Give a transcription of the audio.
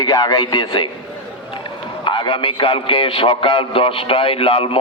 আগাইতেছে। আগামীকালকে সকাল 10টায়।